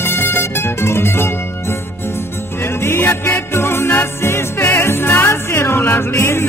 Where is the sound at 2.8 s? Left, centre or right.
Left.